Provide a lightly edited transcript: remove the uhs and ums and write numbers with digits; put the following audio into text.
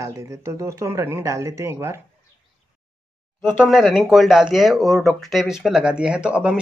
डाल देते हैं। तो दोस्तों हम रनिंग डाल देते हैं एक बार। दोस्तों हमने रनिंग कॉइल डाल दिया है और डॉक्टर टेप इस पर लगा दिया है। तो अब हम